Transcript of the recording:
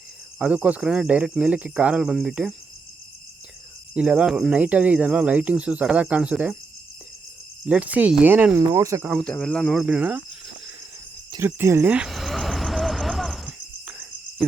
ಅದಕ್ಕೋಸ್ಕರನೇ ಡೈರೆಕ್ಟ್ ಮೇಲಕ್ಕೆ ಕಾರಲ್ಲಿ ಬಂದುಬಿಟ್ಟು. ಇಲ್ಲೆಲ್ಲ ನೈಟಲ್ಲಿ ಇದೆಲ್ಲ ಲೈಟಿಂಗ್ಸು ಸಖತ್ತಾಗಿ ಕಾಣಿಸುತ್ತೆ. Let's see, ಏನೇನು ನೋಡ್ಸೋಕ್ಕಾಗುತ್ತೆ ಅವೆಲ್ಲ ನೋಡ್ಬಿಡೋಣ ತಿರುಪತಿಯಲ್ಲಿ.